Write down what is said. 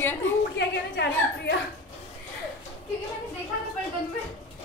तू क्या कहना चाह रही है प्रिया? क्योंकि मैंने देखा था पलटन में।